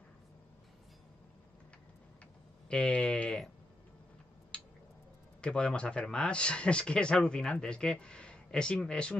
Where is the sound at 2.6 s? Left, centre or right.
Centre.